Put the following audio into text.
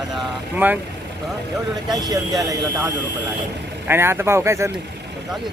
मग? एवढं एवढं कॅल्शियम द्यायला गेलं तर 1000 रुपये लागले. आणि आता भाव काय चालू आहे? चालू आहे.